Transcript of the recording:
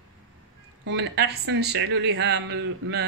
ومن أحسن نشعلوا ليها.